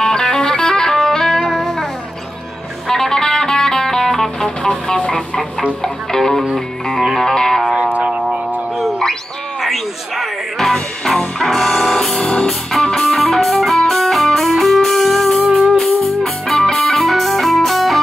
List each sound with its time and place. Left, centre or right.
0.0 s music: left
2.9 s music: centre
4.6 s vehicle: left
5.8 s music: centre
9.6 s music: centre